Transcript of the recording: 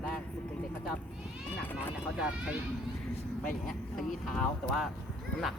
แรกฝึกเด็กๆเขาจะน้ำหนักน้อยเนี่ยเขาจะใช้ ไปอย่างเงี้ยขยี้เท้าแต่ว่าน้ำหนัก